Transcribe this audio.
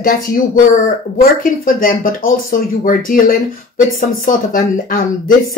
That you were working for them, but also you were dealing with some sort of an